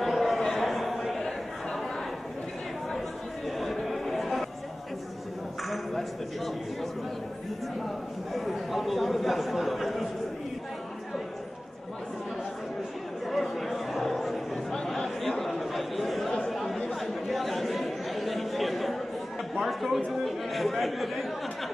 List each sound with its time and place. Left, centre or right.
0.0 s a sound: centre
0.4 s chatter: centre
1.1 s chatter: centre
3.4 s chatter: centre
5.7 s a sound: centre
8.3 s chatter: centre
13.3 s chatter: centre
14.5 s chatter: centre
20.1 s speech: centre